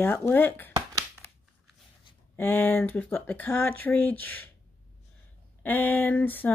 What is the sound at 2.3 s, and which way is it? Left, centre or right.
Speech, centre.